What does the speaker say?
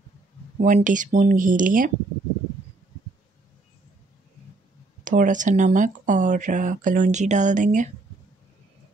1 teaspoon घी लिए, थोड़ा सा नमक और कलौंजी डाल देंगे।